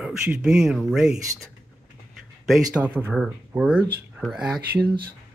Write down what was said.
She's being erased based off of her words, her actions.